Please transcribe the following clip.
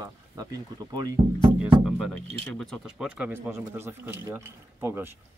Na pieńku topoli jest bębenek. Jest jakby co też pałeczka, więc możemy też za chwilkę sobie pograć.